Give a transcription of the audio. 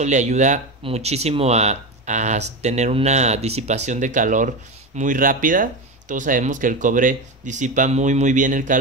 Le ayuda muchísimo a tener una disipación de calor muy rápida. Todos sabemos que el cobre disipa muy muy bien el calor.